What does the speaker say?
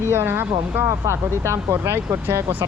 เดียวนะครับผมก็ฝากกดติดตามกดไลค์กดแชร์กด